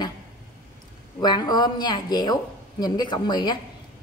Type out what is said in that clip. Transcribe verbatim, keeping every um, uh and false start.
Vàng ôm nha, dẻo, nhìn cái cọng mì á.